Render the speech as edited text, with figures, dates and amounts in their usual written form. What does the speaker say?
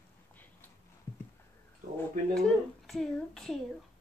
Open lang. 2, 2, 2.